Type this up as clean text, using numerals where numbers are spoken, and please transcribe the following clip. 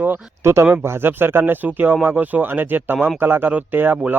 તો તમે ભાજપ સરકારને શું કહેવા માગો છો અને જે તમામ કલાકારો તે આ બોલાવવામાં